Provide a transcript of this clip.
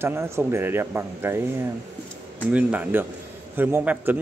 Chắn nó không để đẹp bằng cái nguyên bản được, hơi móc mép cấn.